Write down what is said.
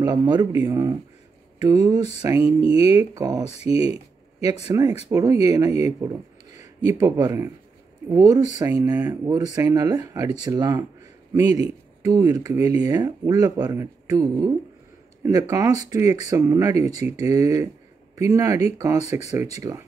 மறுபடியும் 2 sin A cos A, எக்ஸ்னால் X போடும், ஏனா ஏ போடும். இப்போ பாருங்கள், ஒரு சைனை ஒரு சைனால் அடிச்சிடலாம். மீதி 2 இருக்குது வெளியே, உள்ளே பாருங்கள் 2. இந்த காஸ் 2 எக்ஸை முன்னாடி வச்சுக்கிட்டு பின்னாடி காஸ் எக்ஸை வச்சுக்கலாம்.